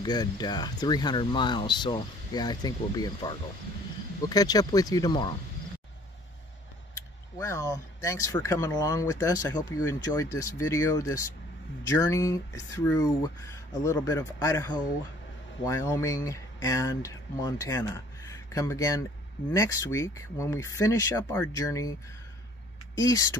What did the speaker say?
Good 300 miles, so yeah, I think we'll be in Fargo. We'll catch up with you tomorrow. Well, thanks for coming along with us. I hope you enjoyed this video, this journey through a little bit of Idaho, Wyoming, and Montana. Come again next week when we finish up our journey east.